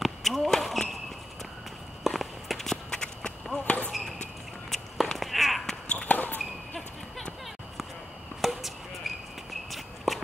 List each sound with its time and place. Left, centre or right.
0.0 s basketball bounce: centre
2.0 s walk: centre
3.5 s basketball bounce: left
4.6 s a sound: centre
5.9 s basketball bounce: left
8.4 s walk: centre